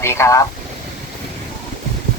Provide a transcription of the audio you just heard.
ดีครับ